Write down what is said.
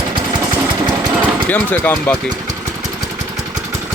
કેમ છે કામ બાકી?